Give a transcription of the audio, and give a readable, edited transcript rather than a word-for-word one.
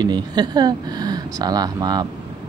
Ini. Salah, maaf.